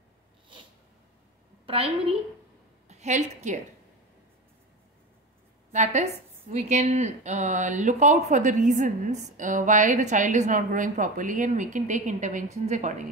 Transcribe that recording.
Primary health care, that is, we can look out for the reasons why the child is not growing properly, and we can take interventions accordingly.